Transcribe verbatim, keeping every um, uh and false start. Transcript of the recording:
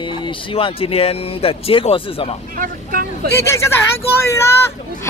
你希望今天的结果是什么？一定就是韩国瑜啦。